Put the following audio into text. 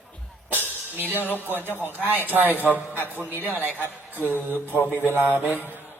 มีเรื่องรบกวนเจ้าของค่าย ใช่ครับ อ่ะคุณมีเรื่องอะไรครับ คือพอมีเวลาไหม